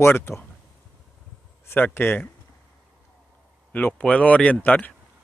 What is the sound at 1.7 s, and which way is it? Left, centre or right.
Speech, left.